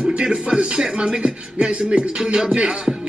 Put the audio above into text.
We did it for the set, my nigga. Gangsta niggas do your dance.